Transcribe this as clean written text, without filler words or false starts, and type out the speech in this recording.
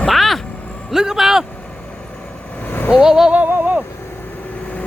ตา ลึกหรือเปล่า โอ้โหโอ้โหโอ้โห